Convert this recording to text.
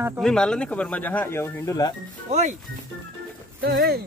नाही, मला नाही खबर, माझ्या हा येऊ हिंडूला. ओय. ए.